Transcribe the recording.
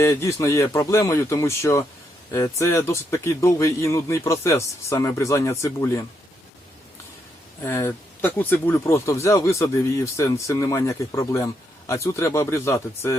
Дійсно є проблемою, тому що це досить такий довгий і нудний процес, саме обрізання цибулі. Таку цибулю просто взяв, висадив і все, з цим немає ніяких проблем. А цю треба обрізати. Це